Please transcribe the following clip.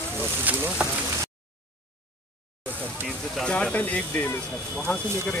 3 से 4 टन एक डे में सर, वहाँ से लेकर।